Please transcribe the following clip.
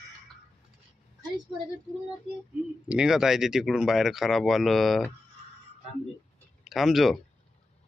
खालीच पडत पूर्ण ते. निघत आहे ते तिकडून बाहेर खराब वालं. थांबजो.